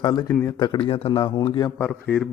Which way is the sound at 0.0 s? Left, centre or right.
Left.